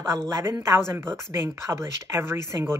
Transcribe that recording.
11,000 books being published every single